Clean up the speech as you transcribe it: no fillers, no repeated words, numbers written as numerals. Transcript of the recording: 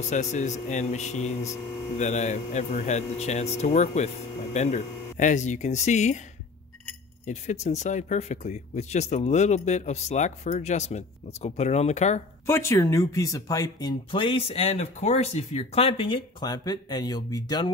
Processes and machines that I've ever had the chance to work with, my bender. As you can see, it fits inside perfectly with just a little bit of slack for adjustment. Let's go put it on the car. Put your new piece of pipe in place, and of course, if you're clamping it, clamp it and you'll be done.